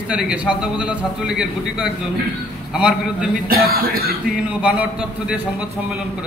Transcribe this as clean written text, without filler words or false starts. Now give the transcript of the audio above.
তারিখে সালথা উপজেলা ছাত্রলীগের গুটি কয়েকজন আমার বিরুদ্ধে মিথ্যা, ভিত্তিহীন ও বানোয়াট তথ্য দিয়ে সংবাদ সম্মেলন করে।